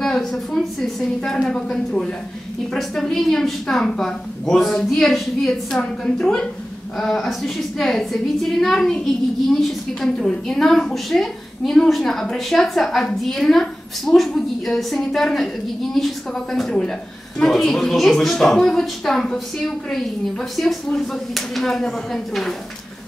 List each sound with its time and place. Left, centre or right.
0.0 s a woman's voice: centre